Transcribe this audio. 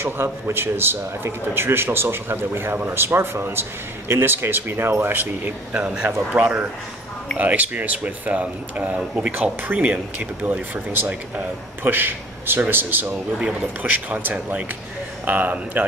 Hub, which is, I think, the traditional social hub that we have on our smartphones. In this case, we now actually have a broader experience with what we call premium capability for things like push services. So we'll be able to push content like